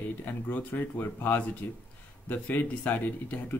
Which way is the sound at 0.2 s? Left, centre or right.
Left.